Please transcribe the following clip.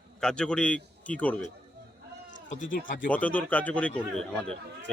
কার্যকরী কি করবে, কতদূর কার্যকরী করবে আমাদের।